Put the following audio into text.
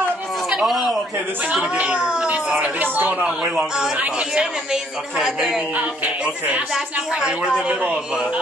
This is gonna get Oh, okay, this is gonna get weird. All right, this is going on way longer than I thought. You're an amazing Okay, hugger. maybe. Okay. Okay. Exactly how I Hey, we're in the middle of a.